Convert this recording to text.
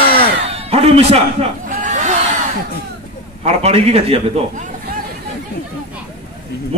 Hadu misa. Hadbari ge kajiyape do.